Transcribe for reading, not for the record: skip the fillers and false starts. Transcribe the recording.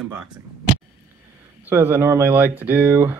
Unboxing. So as I normally like to do,